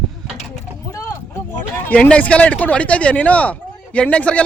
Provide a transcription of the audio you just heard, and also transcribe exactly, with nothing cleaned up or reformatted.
ಹೆಣ್ಣೆಂಗ್ಸ್ಗೆಲ್ಲ ಇಟ್ಕೊಂಡು ಹೊಡಿತಾ ಇದೀಯ ನೀನು? ಹೆಣ್ಣೆಂಗ್ಸರ್ಗೆಲ್ಲ.